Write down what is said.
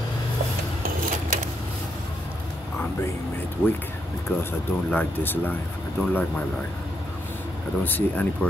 I'm being made weak because I don't like this life. I don't like my life. I don't see any